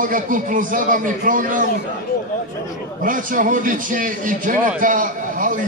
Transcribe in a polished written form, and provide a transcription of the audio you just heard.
Kulturno-zabavni program Braća Hodžići i Dženeta Ali.